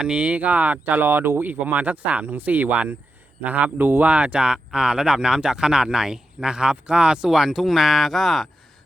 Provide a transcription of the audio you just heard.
อันนี้ก็จะรอดูอีกประมาณสัก3-4 วันนะครับ ดูว่าจะระดับน้ำจะขนาดไหนนะครับ ก็ส่วนทุ่งนาก็